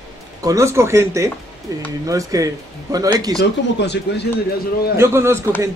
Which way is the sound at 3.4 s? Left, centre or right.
Left.